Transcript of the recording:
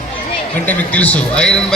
అంటే మీకు తెలుసు, ఐరన్.